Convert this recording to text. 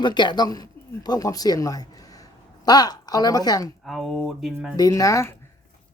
มาแกะต้องเพิ่มความเสี่ยงหน่อย ต้าเอาอะไรมาแข่ง เอาดินมา ดินนะ